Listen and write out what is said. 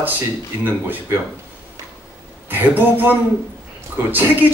밭이 있는 곳이고요. 대부분 그 책이.